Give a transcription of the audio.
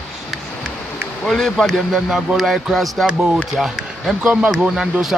Whole heap a dem, dem nah go like Rasta bout ya. Dem come around and just a